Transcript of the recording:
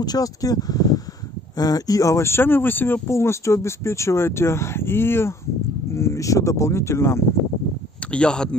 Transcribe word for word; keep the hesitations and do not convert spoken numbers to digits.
Участке. И овощами вы себе полностью обеспечиваете, и еще дополнительно ягодные.